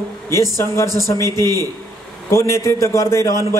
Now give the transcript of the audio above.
यस सङ्घर्ष समितिको नेतृत्व गर्दै रहनु।